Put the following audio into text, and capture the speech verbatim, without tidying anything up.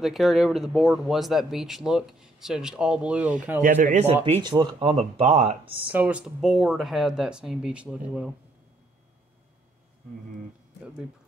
They carried over to the board was that beach look. So just all blue. Kind of yeah, there is box. A beach look on the box. So the board had that same beach look as well. Mm-hmm. That would be.